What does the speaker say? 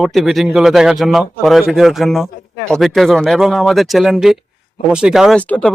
পরবর্তী মিটিংগুলো দেখার জন্য, পরের ভিডিওর জন্য অপেক্ষা করুন এবং আমাদের চ্যানেলটি অবশ্যই গারো।